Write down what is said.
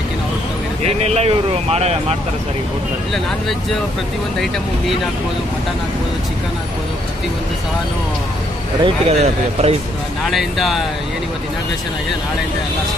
ಏನೆಲ್ಲ ಇವರು ಮಾಡ್ತಾರೆ ಸರ್ ಈ ಹೋಟೆಲ್? ಇಲ್ಲ, ನಾನ್ ವೆಜ್ ಪ್ರತಿಯೊಂದು ಐಟಮು, ಮೀನು ಹಾಕ್ಬೋದು, ಮಟನ್ ಹಾಕ್ಬೋದು, ಚಿಕನ್ ಹಾಕ್ಬೋದು, ಪ್ರತಿಯೊಂದು ಸಹ. Rate price? ನಾಳೆಯಿಂದ ಏನು ಇವತ್ತು ಇನಾಗ್ರೇಷನ್ ಆಗಿದೆ, ನಾಳೆಯಿಂದ ಎಲ್ಲ.